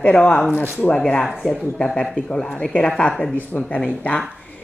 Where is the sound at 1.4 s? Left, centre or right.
Centre.